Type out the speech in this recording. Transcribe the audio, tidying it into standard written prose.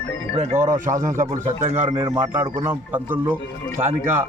ఇప్పుడే గౌరవ శాసనసభ్యులు సత్యం గారు నేను మాట్లాడుకున్నాం. పంతులు స్థానిక.